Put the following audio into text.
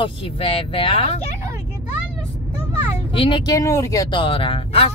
Όχι βέβαια. Είναι καινούργιο, το άλλο το βάλω. Είναι καινούργιο τώρα.